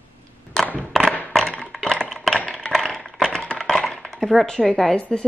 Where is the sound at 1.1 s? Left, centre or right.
Left.